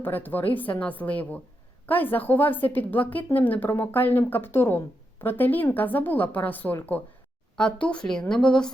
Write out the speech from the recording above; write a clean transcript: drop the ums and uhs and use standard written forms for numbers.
Перетворився на зливу. Кай заховався під блакитним непромокальним каптуром. Проте Лінка забула парасольку, а туфлі немилосердно.